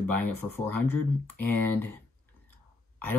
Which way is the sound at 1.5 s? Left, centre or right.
Right.